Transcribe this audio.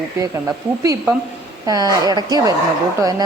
പൂപ്പിയെ കണ്ട. പൂപ്പി ഇപ്പം ഇടയ്ക്കേ വരുന്നുള്ളൂ കേട്ടോ.